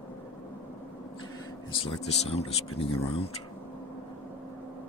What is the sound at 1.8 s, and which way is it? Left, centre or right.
Speech, centre.